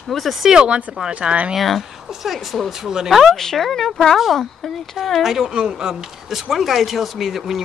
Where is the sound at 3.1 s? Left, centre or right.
Centre.